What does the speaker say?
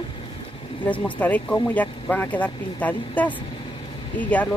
Les mostraré cómo ya van a quedar pintaditas y ya.